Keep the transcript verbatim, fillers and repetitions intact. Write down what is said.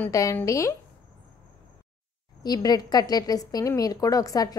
ఉంటాయండి. ఈ bread cutlet రెసిపీని మీరు కూడా ఒకసారి.